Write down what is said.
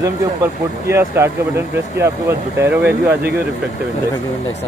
के ऊपर पुट किया, स्टार्ट का बटन प्रेस किया, आपके पास बोटेरो वैल्यू आ जाएगी और रिफ्रैक्टिव इंडेक्स।